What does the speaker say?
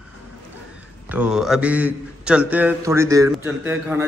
तो अभी चलते हैं, थोड़ी देर में चलते हैं खाना।